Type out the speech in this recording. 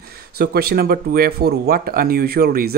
So question number 2 है, for what unusual reason.